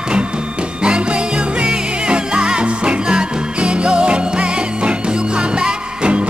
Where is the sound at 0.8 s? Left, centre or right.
Right.